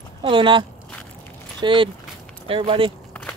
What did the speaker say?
Hi, Luna. Shade. Everybody.